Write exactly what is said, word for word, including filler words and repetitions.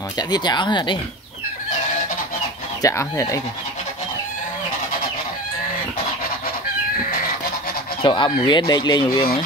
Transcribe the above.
ចាក់ទៀតចាក់អស់ហើយអត់ទេចាក់អស់ទេអត់អីទេចូលអប់មួយវាដេកលេងមួយវាហ្មង។